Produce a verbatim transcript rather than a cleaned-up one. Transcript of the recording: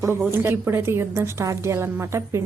ఇంక ఇప్పుడైతే యుద్ధం స్టార్ట్ చేయాలన్నమాట.